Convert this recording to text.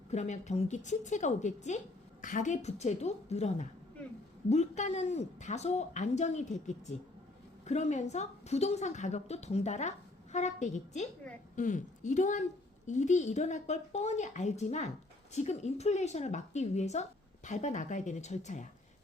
그러면 경기 침체가 오겠지? 가계 부채도 늘어나. 물가는 다소 안정이 되겠지. 그러면서 부동산 가격도 덩달아 하락되겠지? 네. 이러한 일이 일어날 걸 뻔히 알지만 지금 인플레이션을 막기 위해서 밟아 나가야 되는 절차야.